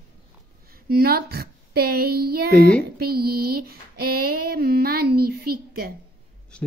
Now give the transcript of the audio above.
Notre pays est magnifique.